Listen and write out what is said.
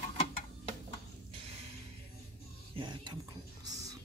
Yeah, come close.